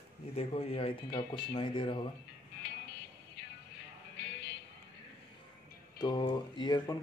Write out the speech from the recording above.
ये देखो, ये I think आपको सुनाई दे रहा होगा। तो ईयरफोन।